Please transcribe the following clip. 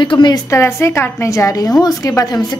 को मैं इस तरह से काटने जा रही हूँ। उसके बाद हम इसे